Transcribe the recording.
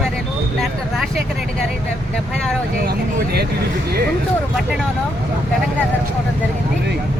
Doctor Rajasekhara Reddy గారి 76వ జయంతిని గుంటూరు పట్టణంలో ఘనంగా జరుపుకోవడం జరిగింది.